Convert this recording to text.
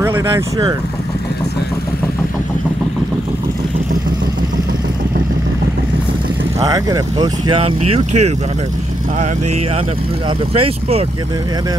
Really nice shirt. Yes, sir. I'm gonna post you on YouTube, on the Facebook, and